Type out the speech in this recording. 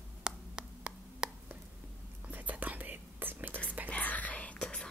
En fait, ça t'embête, mais t'oses pas. Mais arrête, ça.